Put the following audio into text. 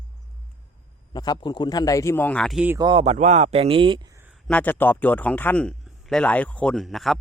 นะครับ คุณท่านใดที่มองหาที่ก็บัดว่าแปลงนี้ น่าจะตอบโจทย์ของท่านหลาย ๆ คนนะครับ